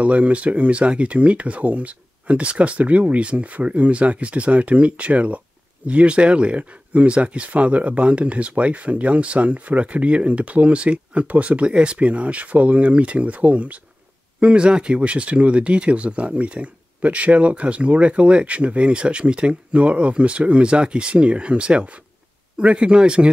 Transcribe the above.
Allow Mr. Umezaki to meet with Holmes and discuss the real reason for Umezaki's desire to meet Sherlock. Years earlier, Umezaki's father abandoned his wife and young son for a career in diplomacy and possibly espionage following a meeting with Holmes. Umezaki wishes to know the details of that meeting, but Sherlock has no recollection of any such meeting, nor of Mr. Umezaki Sr. himself. Recognizing